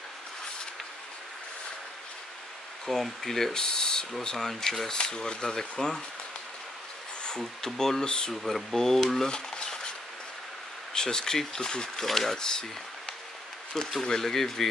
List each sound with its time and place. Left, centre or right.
2.9 s speech: centre
3.5 s speech: centre
7.2 s speech: centre
8.3 s speech: centre
10.9 s speech: centre
12.0 s speech: centre
12.4 s speech: centre
13.7 s speech: centre